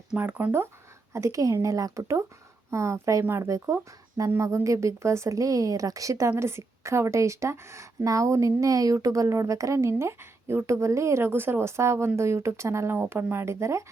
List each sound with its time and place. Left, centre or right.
0.2 s speech: right
1.1 s a woman's voice: right